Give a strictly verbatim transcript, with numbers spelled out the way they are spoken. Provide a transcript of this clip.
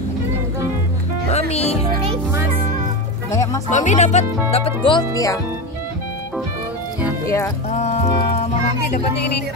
Mami. Mas. Gaya Mas. Mami dapat dapat gold ya. Gold ya. Iya. Uh, Mama Mami dapatnya ini.